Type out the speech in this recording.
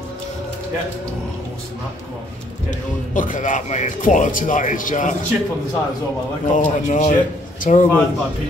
Yeah. Oh, awesome that. Come on, get it all in. Look at that, mate. Quality that is, Jack. There's a chip on the side as well, by the way. Oh, no. Chip. Terrible. By